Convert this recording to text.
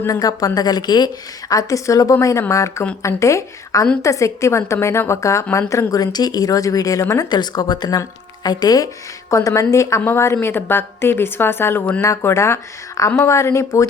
పూర్ణంగా పొందగలిగే అతి సులభమైన మార్గం, అంటే అంత శక్తివంతమైన ఒక మంత్రం గురించి ఈరోజు వీడియోలో మనం తెలుసుకోబోతున్నాం. అయితే కొంతమంది అమ్మవారి మీద భక్తి విశ్వాసాలు ఉన్నా కూడా అమ్మవారిని పూజ